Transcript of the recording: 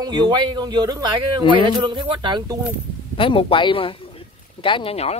Con vừa quay con vừa đứng lại cái quay lại sau lưng thấy quá trời tu luôn. Thấy một bầy mà. Cá nhỏ nhỏ.